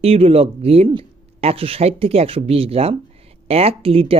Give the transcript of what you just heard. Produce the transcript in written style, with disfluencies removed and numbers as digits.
ইউরোলক green 160 থেকে 120 গ্রাম 1 litre.